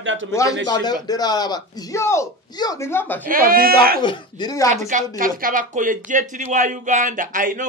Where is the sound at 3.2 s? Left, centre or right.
Right.